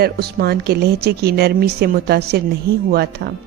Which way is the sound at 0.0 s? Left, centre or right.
Right.